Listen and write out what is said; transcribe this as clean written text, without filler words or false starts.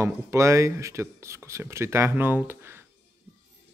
Mám u play, ještě zkusím přitáhnout.